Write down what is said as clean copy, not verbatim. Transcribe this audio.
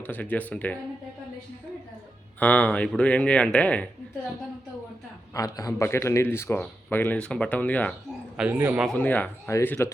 మొత్తం సెట్ చేస్తుంటే. పైన పేపర్లు వేసినాక పెట్టాలి. ఇప్పుడు ఏం చేయంటే ఉత్తదంతా నుత్త కొడతా. బకెట్లో నీళ్ళు తీసుకో. బకెట్లో నీళ్ళు తీసుకొని బట్ట ఉందిగా, అది ఉందిగా, మాపు ఉందిగా, అది వేసి ఇట్లా.